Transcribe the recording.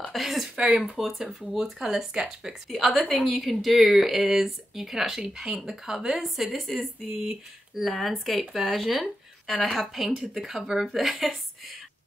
It's very important for watercolor sketchbooks. The other thing you can do is you can actually paint the covers. So this is the landscape version, and I have painted the cover of this.